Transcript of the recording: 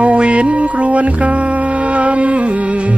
วินครวญครำ